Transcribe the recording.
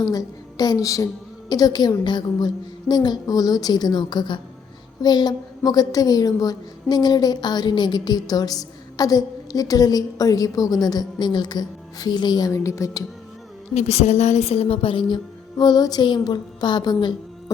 Tension ഇതൊക്കെ ഉണ്ടാകുമ്പോൾ നിങ്ങൾ വുളു ചെയ്ത് നോക്കുക. വെള്ളം മുഖത്ത് വീഴുമ്പോൾ നിങ്ങളുടെ ആ ഒരു നെഗറ്റീവ് തോട്ട്സ് അത് ലിറ്ററലി ഒഴുകിപ്പോകുന്നത് നിങ്ങൾക്ക് ഫീൽ ചെയ്യാൻ വേണ്ടി പറ്റും. നബി സല്ലല്ലാഹു അലൈഹി വസല്ലമ പറഞ്ഞു, വുളു ചെയ്യുമ്പോൾ പാപങ്ങൾ